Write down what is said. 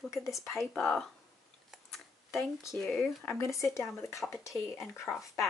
Look at this paper. Thank you. I'm going to sit down with a cup of tea and craft back.